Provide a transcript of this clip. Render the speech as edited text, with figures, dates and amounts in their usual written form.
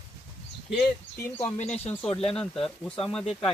हे तीन कॉम्बिनेशन सोडल्यानंतर ऊसामध्ये काय?